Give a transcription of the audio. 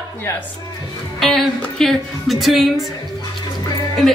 Yes. And here, the twins in the